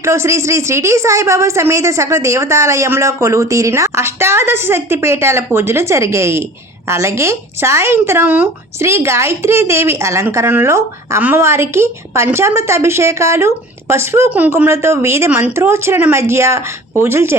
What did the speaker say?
శ్రీ శ్రీ షిరిడి సాయిబాబా సమేత సకల దేవతాలయంలో కొలువు తీరిన అష్టాదశ శక్తిపీఠాల పూజలు జరిగాయి. అలాగే సాయంత్రం శ్రీ గాయత్రీదేవి అలంకరణలో అమ్మవారికి పంచామృత అభిషేకాలు, పసుపు కుంకుమలతో వేద మంత్రోచ్చరణ మధ్య పూజలు.